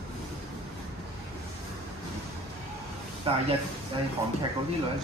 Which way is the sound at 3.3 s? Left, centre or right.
Centre.